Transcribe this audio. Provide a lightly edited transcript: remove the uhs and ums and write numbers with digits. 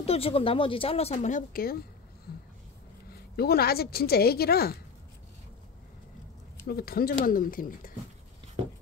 또 지금 나머지 잘라서 한번 해볼게요. 요거는 아직 진짜 애기라 이렇게 던져만 놓으면 됩니다.